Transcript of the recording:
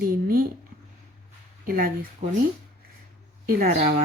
దీన్ని ఇలా గీసుకొని ఇలా రావాలి.